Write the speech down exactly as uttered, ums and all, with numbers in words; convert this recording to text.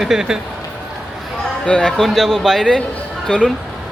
তো এখন যাব বাইরে, চলুন।